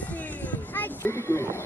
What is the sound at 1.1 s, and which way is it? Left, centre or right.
Speech, left.